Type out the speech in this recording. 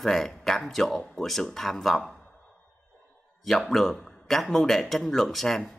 Về cám dỗ của sự tham vọng. Dọc đường, các môn đệ tranh luận xem.